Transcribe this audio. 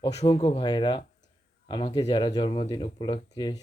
অসংখ্য ভাইয়েরা আমাকে যারা জন্মদিন উপলক্ষে।